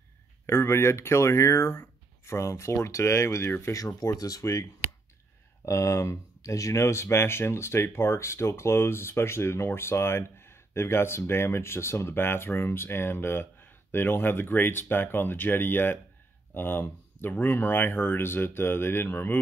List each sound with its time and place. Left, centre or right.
0.5 s speech: left
3.7 s speech: left
5.7 s speech: left